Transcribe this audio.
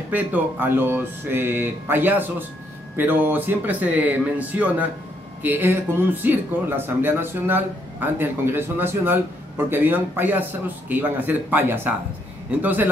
Respeto a los payasos, pero siempre se menciona que es como un circo la Asamblea Nacional, antes el Congreso Nacional, porque habían payasos que iban a hacer payasadas. Entonces